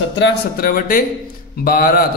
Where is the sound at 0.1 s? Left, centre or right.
Left.